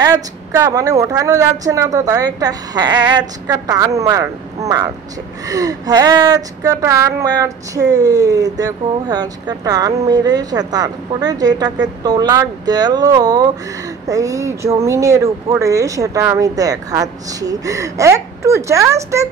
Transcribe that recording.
হ্যাঁচকা মানে ওঠানো যাচ্ছে না তো, তাই একটা হ্যাঁচকা টান মারছে, হ্যাঁচকা টান মারছে। দেখো হ্যাঁচকা টান মেরে সে তারপরে যেটাকে তোলা গেল এই জমিনের উপরে, সেটা আমি দেখাচ্ছি। একটু জাস্ট।